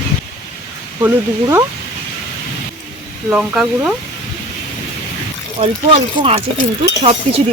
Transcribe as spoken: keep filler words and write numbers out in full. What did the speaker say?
হলুদ গুঁড়ো, লঙ্কা গুঁড়ো, অল্প অল্প আঁচে কিন্তু সব কিছু।